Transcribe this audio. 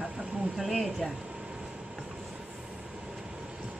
ผัดผักบุ้งทะเลจ้ะ